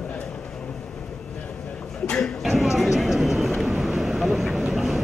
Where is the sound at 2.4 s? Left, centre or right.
Centre.